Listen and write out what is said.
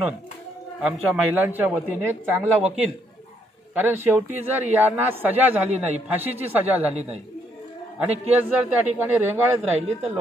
म्हणून आमच्या महिलांच्या वतीने एक चांगला वकील, कारण शेवटी जर यांना सजा झाली नाही, फाशीची सजा झाली नाही आणि केस जर त्या ठिकाणी रेंगाळत राहिली तर.